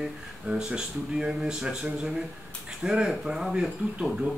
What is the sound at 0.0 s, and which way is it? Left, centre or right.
Speech, centre.